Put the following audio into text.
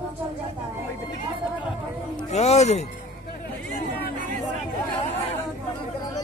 चल जाता है।